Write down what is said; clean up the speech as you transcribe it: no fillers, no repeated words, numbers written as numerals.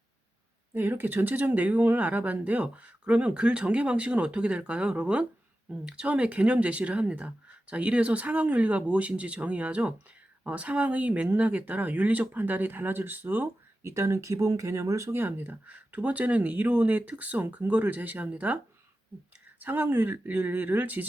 네, 이렇게 전체적 내용을 알아봤는데요. 그러면 글 전개 방식은 어떻게 될까요, 여러분? 처음에 개념 제시를 합니다. 자, 이래서 상황윤리가 무엇인지 정의하죠. 상황의 맥락에 따라 윤리적 판단이 달라질 수 있다는 기본 개념을 소개합니다. 두 번째는 이론의 특성, 근거를 제시합니다. 상황윤리를 지지.